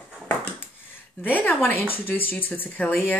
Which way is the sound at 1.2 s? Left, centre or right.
Left.